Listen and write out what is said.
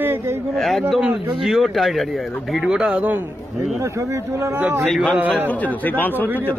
একদম জিও টাইটারি ভিডিওটা একদম। সেই বান চলছে তো, সেই বান চলছে।